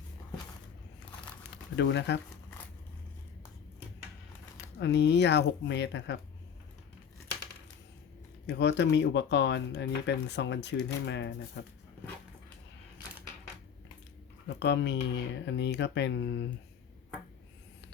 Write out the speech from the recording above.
มาดูนะครับ อันนี้ยาว 6 เมตรนะครับ เดี๋ยวเขาจะมีอุปกรณ์ อันนี้เป็นซองกันชื้นให้มานะครับ แล้วก็มีอันนี้ก็เป็น